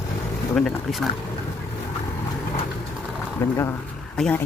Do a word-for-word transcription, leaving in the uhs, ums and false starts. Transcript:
Ang ganda ng Christmas. Ganda. Ayan.